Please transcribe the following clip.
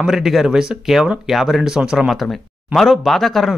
రామిరెడ్డి గారి వయసు కేవలం 52 సంవత్సరాలు మాత్రమే. మరో బాధాకరమైన